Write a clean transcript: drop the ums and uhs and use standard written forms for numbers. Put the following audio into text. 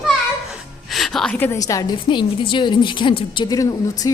Arkadaşlar, Defne İngilizce öğrenirken Türkçelerini unutuyor.